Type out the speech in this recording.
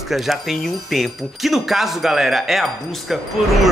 Já tem um tempo, que no caso, galera, é a busca por um